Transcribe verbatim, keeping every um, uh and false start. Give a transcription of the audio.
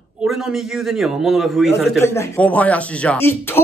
俺の右腕には魔物が封印されてる。小林じゃん。一刀。